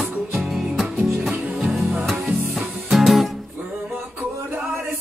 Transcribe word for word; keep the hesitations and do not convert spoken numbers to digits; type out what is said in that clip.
Escondi, já que não é mais. Vamos acordar.